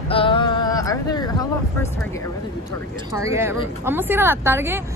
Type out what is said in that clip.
I rather, how about first Target? I rather do Target. Target. Vamos a ir a la Target.